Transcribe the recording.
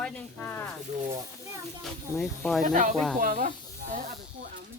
100ค่ะ ไม้ฟอยไม้กวาด เออเอาไปคั่วเอามัน